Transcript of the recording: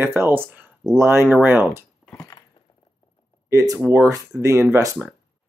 AFLs lying around. It's worth the investment.